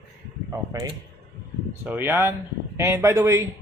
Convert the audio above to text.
Okay. So, yan. And by the way,